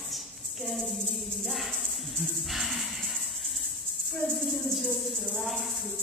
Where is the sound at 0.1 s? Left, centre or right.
Centre.